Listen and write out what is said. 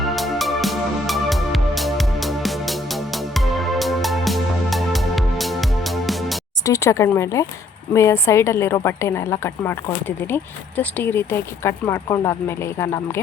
Stitch ಹಾಕೊಂಡ್ಮೇಲೆ ಸೈಡಲ್ಲಿರೋ ಬಟ್ಟೆನ ಎಲ್ಲ cut ಮಾಡ್ಕೊಳ್ತಿದ್ದೀನಿ. Just ಈ ರೀತಿಯಾಗಿ ಕಟ್ ಮಾಡ್ಕೊಂಡಾದ್ಮೇಲೆ ಈಗ ನಮಗೆ.